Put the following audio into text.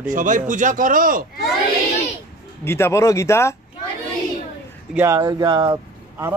সবাই পূজা করো? গীতা পড়ো, গীতা?